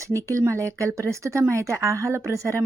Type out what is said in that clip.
నిఖిల్ మలయక్కల్. ప్రస్తుతం అయితే ఆహాలో ప్రసారం.